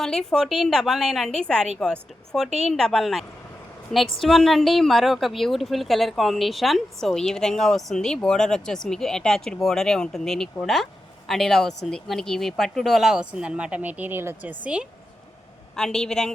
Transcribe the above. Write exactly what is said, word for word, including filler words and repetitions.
Only fourteen double nine అండి sari cost, fourteen double nine. Next one అండి, మరొక beautiful colour combination. So ఈ విధంగా వస్తుంది. బోర్డర్ వచ్చేసి మీకు అటాచ్డ్ బోర్డరే ఉంటుంది దీనికి కూడా. అండ్ ఇలా వస్తుంది మనకి, ఇవి పట్టుడోలా వస్తుంది అనమాట మెటీరియల్ వచ్చేసి. అండ్ ఈ విధంగా.